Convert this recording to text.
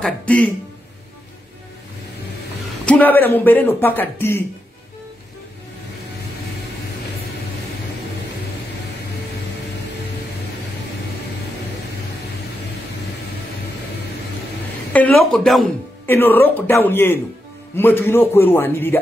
Ddi? Tunaabeera mu mbeera eno paka ddi? Lockdown eno, lockdown eno mwe tulina okwerwanirira.